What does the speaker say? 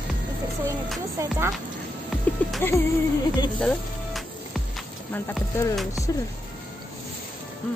Isik suwi ngecus ya, Cah. Betul. Mantap betul. Sur.